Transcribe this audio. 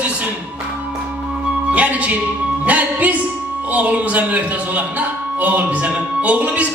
Üçün. Yəni ki, nə biz oğlumuza möhtac olaq, nə oğul bizə. Oğlu biz.